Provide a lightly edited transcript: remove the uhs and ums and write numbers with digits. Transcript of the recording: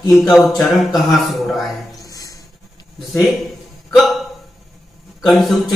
कि इनका उच्चारण कहाँ से हो रहा है। जैसे क कंठ से।